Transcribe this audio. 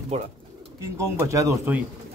बड़ा king Kong बच्चा है दोस्तों ये।